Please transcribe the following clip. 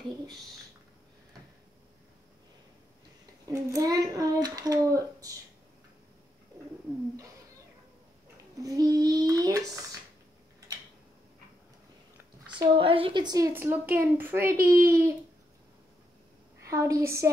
Piece. And then I put these. So as you can see, it's looking pretty, how do you say?